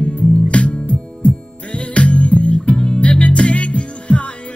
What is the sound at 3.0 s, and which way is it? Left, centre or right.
Music, left.